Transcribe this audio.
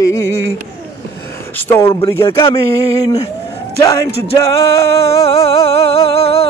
Stormbringer coming, time to die.